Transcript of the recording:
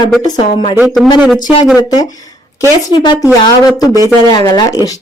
ಮಾಡ್ಬಿಟ್ಟು ಸರ್ವ್ ಮಾಡಿ. ತುಂಬಾನೇ ರುಚಿಯಾಗಿರುತ್ತೆ. ಕೇಸರಿ ಬಾತ್ ಯಾವತ್ತೂ ಬೇಜಾರೇ ಆಗಲ್ಲ.